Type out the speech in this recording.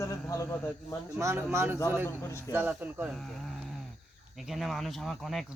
ভালো কথা কি মানুষ মানুষজনের জ্বালাতন করিস কেন? জ্বালাতন করেন কে? এখানে মানুষ আমাকে অনেক।